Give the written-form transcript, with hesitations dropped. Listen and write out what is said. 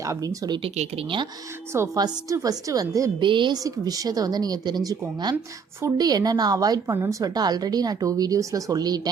அப்படின்னு சொல்லிட்டு கேட்குறீங்க. ஸோ ஃபஸ்ட்டு வந்து பேசிக் விஷயத்தை வந்து நீங்கள் தெரிஞ்சுக்கோங்க. ஃபுட்டு என்னென்ன அவாய்ட் பண்ணணும்னு சொல்லிட்டு ஆல்ரெடி நான் 2 வீடியோஸில் சொல்லிட்டேன்.